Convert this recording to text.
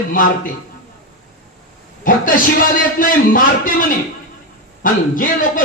मारते, फक्त शिवा देत नाही, मारते म्हणे. आणि जे लोक.